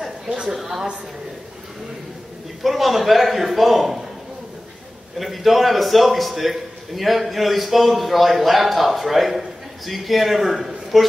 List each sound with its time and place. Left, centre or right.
0.3 s a sound: centre
2.6 s a man's voice: centre
5.2 s a man's voice: centre